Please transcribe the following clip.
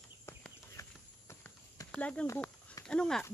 Lagang ano nga?